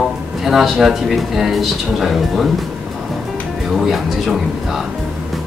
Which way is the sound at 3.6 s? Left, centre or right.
Centre.